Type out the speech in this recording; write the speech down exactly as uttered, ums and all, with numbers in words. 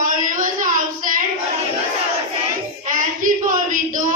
Forgive us our sins, as we forgive those.